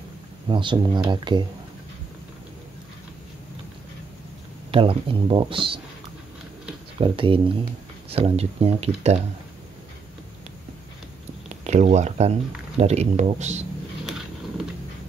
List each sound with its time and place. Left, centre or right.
0.5 s speech: centre
4.6 s speech: right
7.0 s speech: right
11.4 s speech: right